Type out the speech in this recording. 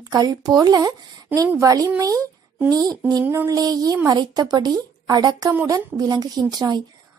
கல் போல நின் வலிமை நீ நின்னுள்ளேயே மறைத்தபடி அடக்கமுடன் விளங்குகின்றாய்.